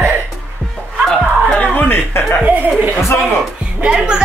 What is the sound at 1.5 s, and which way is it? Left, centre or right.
Music, left.